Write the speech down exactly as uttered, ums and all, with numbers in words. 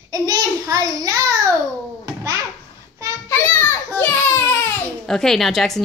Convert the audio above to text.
And then hello. Back, back. Hello. Yay! Okay, now Jackson.